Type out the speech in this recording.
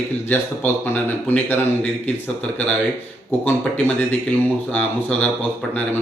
देखील जास्त पाऊस पडणार नाही. पुणेकरांनी देखील सतर्क राहावे. कोकणपट्टीमध्ये देखील मुसळधार पाऊस पडणार आहे.